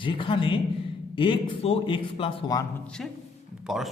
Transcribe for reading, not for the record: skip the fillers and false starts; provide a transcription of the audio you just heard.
যেখানে এক্স ও x plus one হচ্ছে পরস্পর।